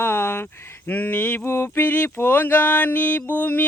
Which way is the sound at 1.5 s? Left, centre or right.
Left.